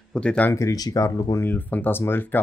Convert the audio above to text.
Potete anche riciclarlo con il fantasma del K.